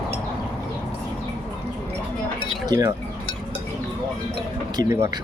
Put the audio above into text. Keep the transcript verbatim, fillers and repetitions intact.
กินไปก่อน กินไปก่อน